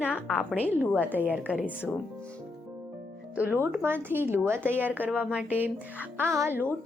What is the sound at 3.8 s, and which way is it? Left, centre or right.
Speech, right.